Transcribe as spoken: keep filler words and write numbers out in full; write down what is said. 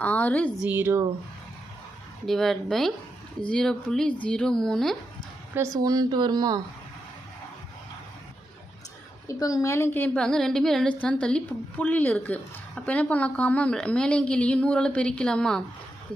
ஆறு zero divide by zero புள்ளி zero மூணு ப்ளஸ் ஒன்றுட்டு வருமா? இப்போ இங்கே மேலேயும் கீழே பாருங்க, ரெண்டுமே ரெண்டு ஸ்தானம் தள்ளி பு- புள்ளியில் இருக்குது. அப்போ என்ன பண்ணலாம்? காமா மேலேயும் கீழேயும் நூறால் பெருக்கலாமா?